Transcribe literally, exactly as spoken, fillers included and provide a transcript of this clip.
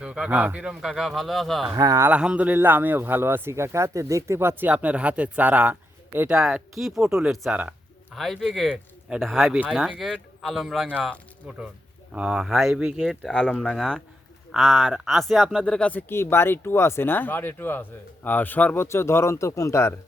কাকা কিরম কাকা, ভালো আছো? হ্যাঁ, আলহামদুলিল্লাহ, আমিও ভালো আছি কাকা। তো দেখতে পাচ্ছি আপনার হাতে চারা, এটা কি পটলের চারা? High packet. এটা হাইব্রিড না? হাই প্যাকেট আলমডাঙ্গা পটল। হাইব্রিড আলমডাঙ্গা। আর আছে আপনাদের কাছে কি বাড়ি টু আছে না? বাড়ি টু আছে। আহ, সর্বোচ্চ ধরন তো কোনটার?